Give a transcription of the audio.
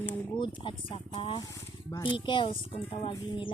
Yung good at saka pickles kung tawagin nila.